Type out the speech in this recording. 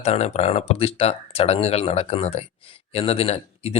പ്രാണപ്രതിഷ്ഠ ചടങ്ങുകൾ നടക്കുന്നത് എന്നതിനാൽ.